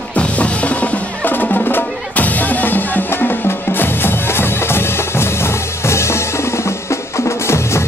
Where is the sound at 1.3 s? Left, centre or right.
Left.